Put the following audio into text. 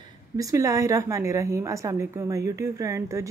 बिस्मिल्लाहिर्रहमानिर्रहीम। अस्सलाम वालेकुम my YouTube friend. तो।